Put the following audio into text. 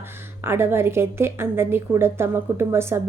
ఆడవారికైతే అందరినీ కూడా తమ కుటుంబ సభ్యులు.